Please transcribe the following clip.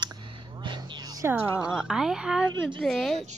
So I have this.